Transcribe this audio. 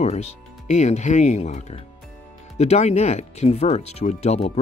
And hanging locker. The dinette converts to a double